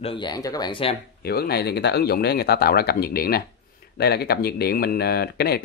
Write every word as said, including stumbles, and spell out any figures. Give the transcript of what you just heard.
Đơn giản cho các bạn xem. Hiệu ứng này thì người ta ứng dụng để người ta tạo ra cặp nhiệt điện nè. Đây là cái cặp nhiệt điện mình, cái này.